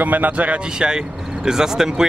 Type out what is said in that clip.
Menadżera dzisiaj zastępuje.